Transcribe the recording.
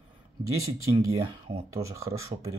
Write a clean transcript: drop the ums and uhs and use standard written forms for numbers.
10 тенге. Вот тоже хорошо.